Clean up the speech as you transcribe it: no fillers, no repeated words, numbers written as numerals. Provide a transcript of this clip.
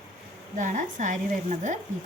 ഇതാണ് സാരി വരുന്നത്.